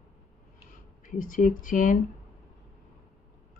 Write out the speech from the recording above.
फिर से एक चेन।